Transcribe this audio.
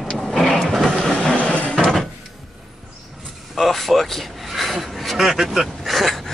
Oh fuck.